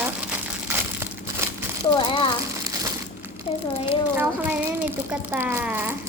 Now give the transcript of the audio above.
สวยอ่ะ สวยอยู่ เอาทำไมไม่มีตุ๊กตา